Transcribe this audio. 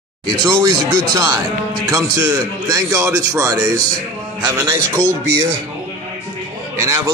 It's always a good time to come to Thank God It's Fridays, have a nice cold beer, and have a